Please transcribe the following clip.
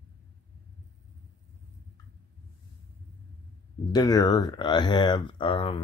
Dinner I had on.